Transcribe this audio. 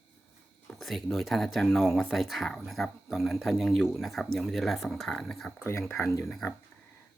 ปลุกเสกโดยท่านอาจารย์นองวัดไซขาวนะครับ ตอนนั้นท่านยังอยู่นะครับ ยังไม่ได้ละสังขารนะครับ ก็ยังทันอยู่นะครับ